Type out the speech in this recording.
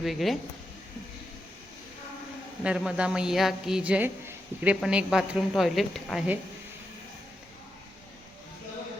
वेगळे. नर्मदा मैया की जय. इकडे पण एक बाथरूम टॉयलेट आहे.